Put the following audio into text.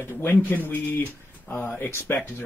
When can we expect? Is there